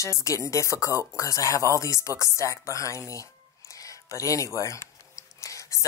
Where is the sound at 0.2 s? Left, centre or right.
Left.